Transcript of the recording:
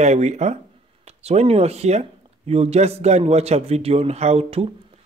We are. So when you're here, you'll just go and watch a video on how to